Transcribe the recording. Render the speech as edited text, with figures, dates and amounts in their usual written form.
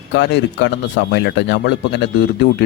ഇരിക്കാനും ഇരിക്കാനൊന്നും സമയമില്ല കേട്ടോ. നമ്മളിപ്പോൾ ഇങ്ങനെ ധൃതി കൂട്ടി.